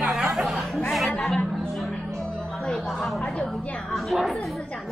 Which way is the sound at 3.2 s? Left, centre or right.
Centre.